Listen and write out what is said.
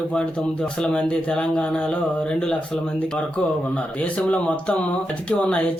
9 లక్షల మంది, తెలంగాణలో 2 లక్షల మంది వరకు ఉన్నారు. దేశంలో మొత్తం బతికి ఉన్న